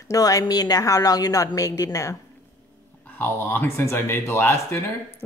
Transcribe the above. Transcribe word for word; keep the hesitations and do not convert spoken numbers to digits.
No, I mean that how long you not make dinner? How long since I made the last dinner?